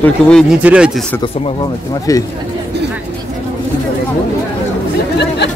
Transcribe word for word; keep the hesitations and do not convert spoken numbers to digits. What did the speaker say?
Только вы не теряйтесь, это самое главное, Тимофей.